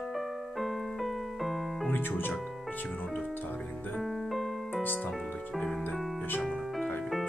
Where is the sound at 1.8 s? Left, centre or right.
Left.